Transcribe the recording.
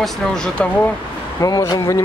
После уже того мы можем вынимать.